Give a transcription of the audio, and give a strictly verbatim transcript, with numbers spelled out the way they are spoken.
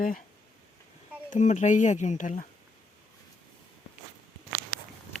ತುಂಬ ಡ್ರೈ ಆಗಿ ಉಂಟಲ್ಲ.